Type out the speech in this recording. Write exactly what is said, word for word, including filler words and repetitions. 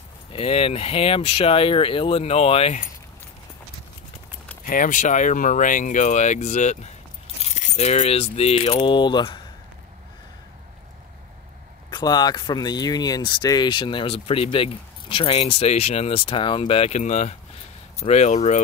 In Hampshire, Illinois, Hampshire Marengo exit. There is the old clock from the Union Station. There was a pretty big train station in this town back in the railroad.